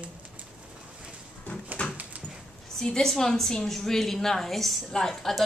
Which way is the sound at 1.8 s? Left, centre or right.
Left.